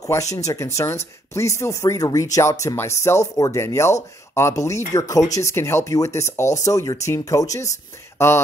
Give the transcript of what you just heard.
Questions or concerns, please feel free to reach out to myself or Danielle. I believe your coaches can help you with this also, your team coaches.